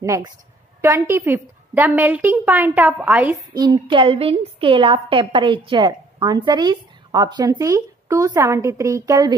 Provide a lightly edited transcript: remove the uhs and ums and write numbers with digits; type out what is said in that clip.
Next, 25th, the melting point of ice in Kelvin scale of temperature. Answer is option C, 273 Kelvin.